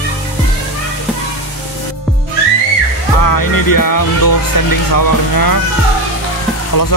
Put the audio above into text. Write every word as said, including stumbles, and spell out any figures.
Nah, ini dia untuk standing showernya. Kalau saya